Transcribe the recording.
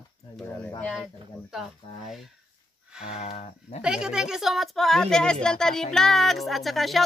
Yung bahay talaga ni Tatay. Thank you so much po, Ate Island Tadi Vlogs. At saka shout